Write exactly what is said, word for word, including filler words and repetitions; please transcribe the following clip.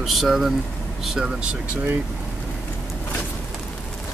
Seven seven six eight.